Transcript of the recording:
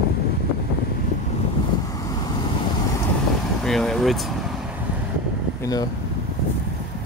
Really, it would, you know.